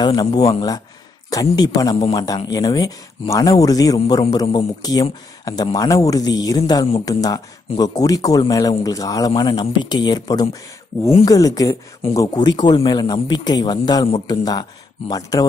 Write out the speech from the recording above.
நம்புவாங்களா? கண்டிப்பாக நம்ப மாட்டாங்க. எனவே மன உறுதி ரொம்ப ரொம்ப ரொம்ப முக்கியம். அந்த மன உறுதி இருந்தால் மட்டும்தான் உங்கள் குறிக்கோள் மேலே உங்களுக்கு ஆழமான நம்பிக்கை ஏற்படும். உங்களுக்கு உங்கள் குறிக்கோள் மேலே நம்பிக்கை வந்தால் மட்டும்தான் மற்றவர்.